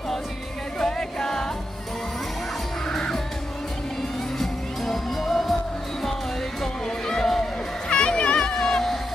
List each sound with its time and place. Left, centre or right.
0.7 s music: centre
2.9 s music: centre
4.4 s music: centre
6.6 s music: centre
7.9 s music: centre